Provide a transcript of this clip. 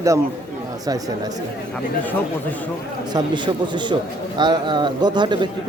দাম চাইছেন আজকে? 2600, 2500। 2600, 2500। আর গত হাটে বিক্রি?